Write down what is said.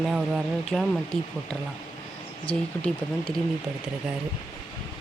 அவர் வர்றதுக்குலாம் நம்ம டீ போட்டுடலாம். ஜெய்க்குட்டி இப்போ தான் திரும்பி படுத்திருக்காரு.